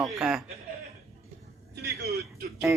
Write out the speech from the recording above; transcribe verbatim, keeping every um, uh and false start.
อกค่ะ ที่นี่คือจุด